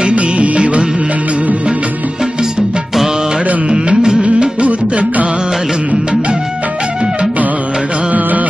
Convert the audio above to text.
നീ വന്നു. പാടം പൂത്ത കാലം പാടാ.